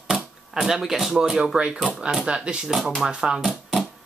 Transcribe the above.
And then we get some audio breakup, and this is the problem I found.